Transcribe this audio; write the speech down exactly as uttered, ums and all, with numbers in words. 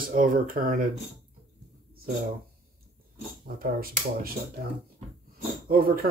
Overcurrented, so my power supply shut down. Overcurrent.